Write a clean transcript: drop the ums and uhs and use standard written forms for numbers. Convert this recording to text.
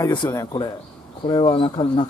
いですよね、これ。これはなかなか。